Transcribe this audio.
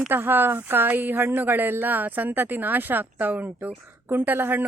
ಅಂತಹ ಕಾಯಿ ಹಣ್ಣುಗಳೆಲ್ಲ ಸಂತತಿ ನಾಶ ಆಗ್ತಾ ಉಂಟು. ಕುಂಟಲ ಹಣ್ಣು.